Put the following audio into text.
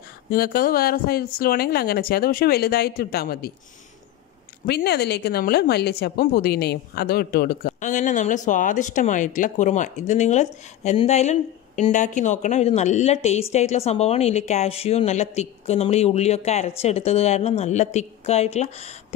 നിങ്ങൾക്കത് വേറെ സൈസിൽ വേണമെങ്കിൽ അങ്ങനെ ചെയ്യാം, അത് പക്ഷേ വലുതായിട്ട് ഇട്ടാൽ മതി. പിന്നെ അതിലേക്ക് നമ്മൾ മല്ലിച്ചപ്പും പുതിനയും അതും ഇട്ട് കൊടുക്കുക. അങ്ങനെ നമ്മൾ സ്വാദിഷ്ടമായിട്ടുള്ള കുറുമ, ഇത് നിങ്ങൾ എന്തായാലും ഉണ്ടാക്കി നോക്കണം. ഇത് നല്ല ടേസ്റ്റ് ആയിട്ടുള്ള സംഭവമാണ്. ഇതിൽ കാഷ്യൂവും നല്ല തിക്ക്, നമ്മൾ ഈ ഉള്ളിയൊക്കെ അരച്ചെടുത്തത് കാരണം നല്ല തിക്കായിട്ടുള്ള.